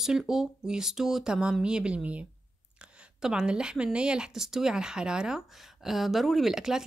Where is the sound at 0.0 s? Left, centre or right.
Centre.